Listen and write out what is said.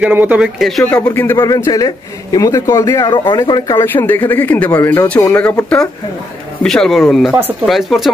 ঠিকানা মোতাবেক এসেও কাপড় কিনতে পারবেন, চাইলে এই মুহূর্তে কল দিয়ে আরো অনেক অনেক কালেকশন দেখে দেখে কিনতে পারবেন। এটা হচ্ছে ওড়না কাপড়টা, বিশাল বড় ওড়না। প্রাইস পড়ছে।